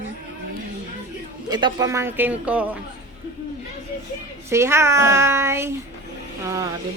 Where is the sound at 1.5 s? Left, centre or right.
Centre.